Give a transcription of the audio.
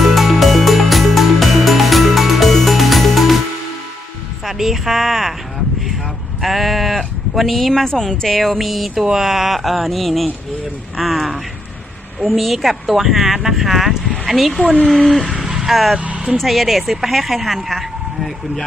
สวัสดีค่ะ ครับ วันนี้มาส่งเจลมีตัว นี่ อูมิกับตัวฮาร์ดนะคะ อันนี้คุณชัยเดชซื้อไปให้ใครทานคะ ให้คุณย